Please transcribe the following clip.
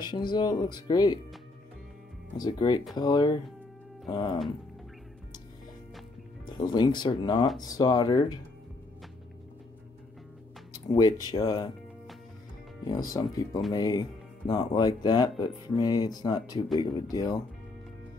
Though, it looks great. It's a great color. The links are not soldered, which you know, some people may not like that, but for me it's not too big of a deal.